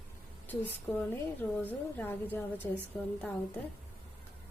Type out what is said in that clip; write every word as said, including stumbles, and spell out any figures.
చూసుకొని రోజు రాగి జావ చేసుకొని తాగితే.